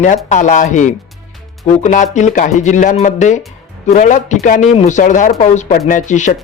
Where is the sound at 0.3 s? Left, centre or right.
Left.